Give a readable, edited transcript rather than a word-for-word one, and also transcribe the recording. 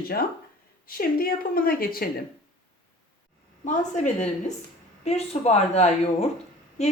Şimdi yapımına geçelim. Malzemelerimiz: 1 su bardağı yoğurt,